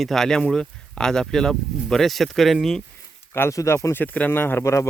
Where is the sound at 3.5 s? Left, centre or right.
Left.